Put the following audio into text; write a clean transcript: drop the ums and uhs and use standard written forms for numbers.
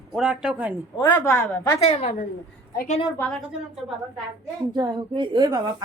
ওরা একটাও খায়নি। ওরা বাবা বাঁচাই মারবেন না। এখানে ওর বাবার কাছে না, তোর বাবার ডাক দে। যাই হোক, ওই বাবা।